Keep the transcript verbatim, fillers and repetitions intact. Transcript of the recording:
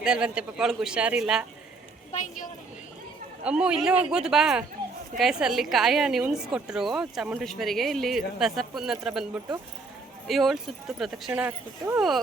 ಅಲ್ವಂತೆ ಪಾಪ, ಅವಳಿಗೆ ಹುಷಾರಿಲ್ಲ. ಅಮ್ಮು, ಇಲ್ಲೇ ಹೋಗ್ಬೋದು ಬಾ. ಗೈಸ್, ಅಲ್ಲಿ ಕಾಯ ನ್ಯೂನ್ಸ್ ಕೊಟ್ಟರು ಚಾಮುಂಡೇಶ್ವರಿಗೆ. ಇಲ್ಲಿ ಬಸಪ್ಪನ ಹತ್ರ ಬಂದ್ಬಿಟ್ಟು ಏಳು ಸುತ್ತು ಪ್ರದಕ್ಷಿಣೆ ಹಾಕ್ಬಿಟ್ಟು.